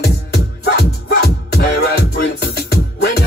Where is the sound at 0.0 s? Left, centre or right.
Left.